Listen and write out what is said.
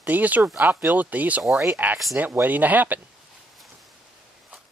I feel that these are an accident waiting to happen.